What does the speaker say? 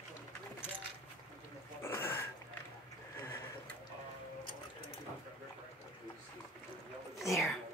There.